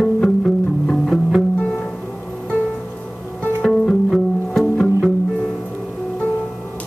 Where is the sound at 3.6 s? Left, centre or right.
Centre.